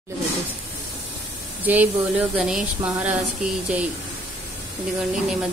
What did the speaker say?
జై బోలో గణేష్ మహారాజ్ కి జై. ఇదిగోండి.